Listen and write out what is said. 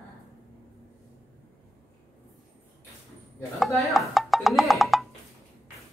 Ganang daya. Tene.